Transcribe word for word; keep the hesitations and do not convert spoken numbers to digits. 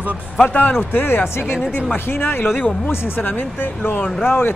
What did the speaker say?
Faltaban ustedes, así que no te imaginas, y lo digo muy sinceramente, lo honrado que